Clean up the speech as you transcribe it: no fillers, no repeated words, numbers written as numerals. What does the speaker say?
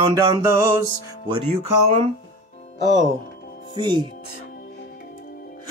On those, what do you call them? Oh, feet.